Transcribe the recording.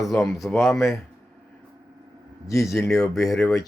Разом з вами дизельні обігрівачі.